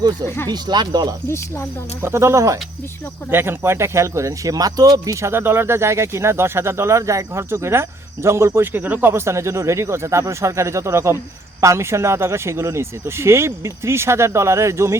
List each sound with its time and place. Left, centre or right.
0.3 s speech: left
0.5 s speech: right
2.0 s speech: right
3.2 s speech: right
8.6 s speech: right